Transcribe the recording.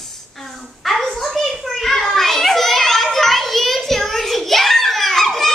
Oh. I was looking for you guys. I thought you two were together.